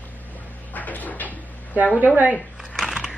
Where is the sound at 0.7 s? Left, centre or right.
Left.